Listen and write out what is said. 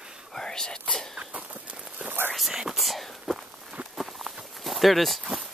Where is it? Where is it? There it is.